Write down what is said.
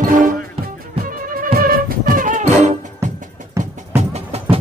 (no speech)